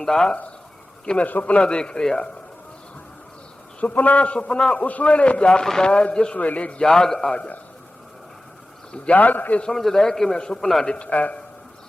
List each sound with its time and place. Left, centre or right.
0.0 s a man's voice: centre
1.0 s a man's voice: left
1.3 s a man's voice: left
1.5 s a man's voice: centre
3.8 s a man's voice: left; by 4.8 s centre
4.8 s a man's voice: left
6.3 s a man's voice: left
6.8 s a man's voice: centre
7.3 s a man's voice: left
9.1 s a man's voice: left
9.7 s a man's voice: centre
10.8 s a man's voice: left